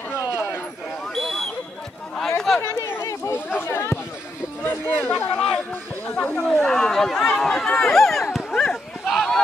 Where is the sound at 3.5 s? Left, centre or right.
Left.